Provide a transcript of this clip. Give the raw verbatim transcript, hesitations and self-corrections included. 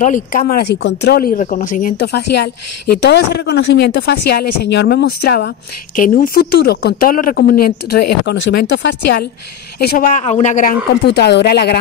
Y cámaras y control y reconocimiento facial. Y todo ese reconocimiento facial, el Señor me mostraba que en un futuro, con todo el reconocimiento facial, eso va a una gran computadora, la gran